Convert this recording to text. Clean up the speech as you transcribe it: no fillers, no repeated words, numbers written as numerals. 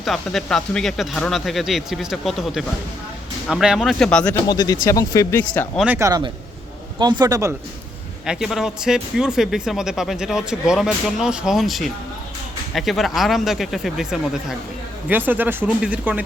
তো আপনাদের প্রাথমিক একটা ধারণা থাকে যে এই থ্রি পিসটা কত হতে পারে। আমরা এমন একটা বাজেটের মধ্যে দিচ্ছি এবং ফেব্রিক্সটা অনেক আরামের, কমফোর্টেবল, একেবারে হচ্ছে পিওর ফেব্রিক্সের মধ্যে পাবেন, যেটা হচ্ছে গরমের জন্য সহনশীল, একেবারে আরামদায়ক একটা ফেব্রিক্সের মধ্যে থাকবে। ভিউয়ার্সরা যারা শোরুম ভিজিট করে।